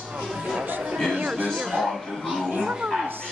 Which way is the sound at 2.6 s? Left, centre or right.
Centre.